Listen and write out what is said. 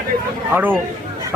আরও।